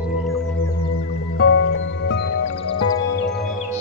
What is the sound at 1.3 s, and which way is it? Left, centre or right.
Music, left.